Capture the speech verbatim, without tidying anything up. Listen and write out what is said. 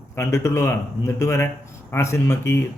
കണ്ടിട്ടുള്ളതാണ്. എന്നിട്ട് വരെ ആ സിനിമയ്ക്ക്.